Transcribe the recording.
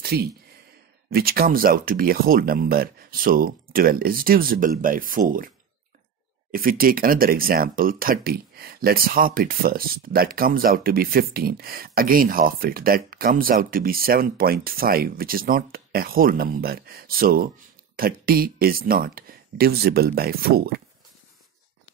3, which comes out to be a whole number. So 12 is divisible by 4. If we take another example, 30, let's halve it first. That comes out to be 15. Again half it, that comes out to be 7.5, which is not a whole number. So 30 is not divisible by 4.